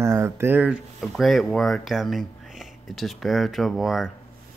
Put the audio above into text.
There's a great war coming. It's a spiritual war.